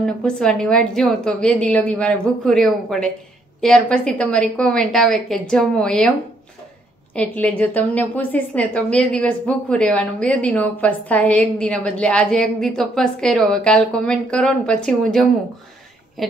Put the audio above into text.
તમને પૂછવાની વાટ જોઉં તો 2 દી લગી મારે ભૂખું રહેવું પડે, ત્યાર પછી તમારી કોમેન્ટ આવે કે જમો એમ. એટલે જો તમને પૂછીશ ને તો 2 દિવસ ભૂખું રહેવાનું, 2 દીનો ઉપવાસ થાય એક દીના બદલે. આજે એક દી તો ઉપવાસ કર્યો, હવે કાલ કોમેન્ટ કરો ને પછી હું જમું.